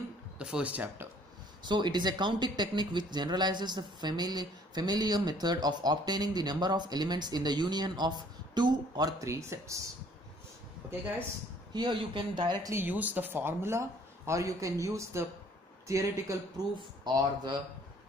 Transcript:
The first chapter. So it is a counting technique which generalizes the familiar method of obtaining the number of elements in the union of 2 or 3 sets. Okay guys, here you can directly use the formula, or you can use the theoretical proof or the